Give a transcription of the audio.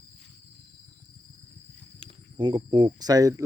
ผมก็ปลูกใส่